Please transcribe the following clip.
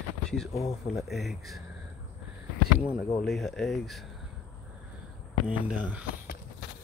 She's all full of eggs. She want to go lay her eggs. And